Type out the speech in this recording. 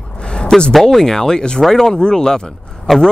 This bowling alley is right on Route 11, a road